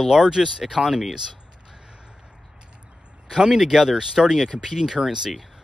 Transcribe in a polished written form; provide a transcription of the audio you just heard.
Largest economies coming together, starting a competing currency.